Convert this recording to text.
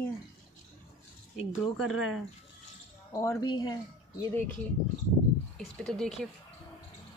एक ग्रो कर रहा है और भी है। ये देखिए, इस पे तो देखिए।